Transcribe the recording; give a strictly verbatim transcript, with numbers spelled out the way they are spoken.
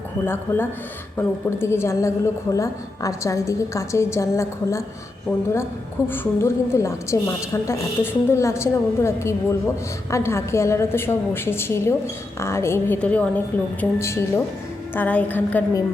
খোলা খোলা, মানে উপরের দিকে জানলাগুলো খোলা আর চারিদিকে কাচের জানলা খোলা। বন্ধুরা, খুব সুন্দর কিন্তু লাগছে মাঝখানটা, এত সুন্দর লাগছে না বন্ধুরা কি বলবো। আর ঢাকিওয়ালারা তো সব বসেছিল, আর এই ভেতরে অনেক লোকজন ছিল, তারা এখানকার মেম্বার।